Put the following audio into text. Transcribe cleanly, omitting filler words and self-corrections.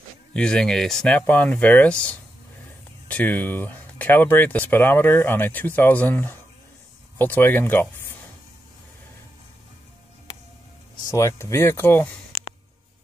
Using a Snap-on Verus to calibrate the speedometer on a 2000 Volkswagen Golf. Select the vehicle.